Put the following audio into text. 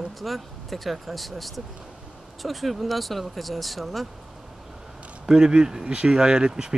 Tekrar karşılaştık. Çok şükür bundan sonra bakacağız inşallah. Böyle bir şey hayal etmiş miydiniz?